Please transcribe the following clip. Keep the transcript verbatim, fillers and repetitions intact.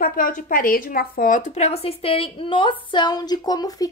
Papel de parede, uma foto, pra vocês terem noção de como fica.